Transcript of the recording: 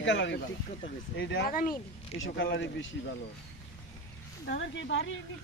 কালারই ভালো। এইটা বাদামি। এইসব কালারই বেশি ভালো। দাদার কি বাড়ি?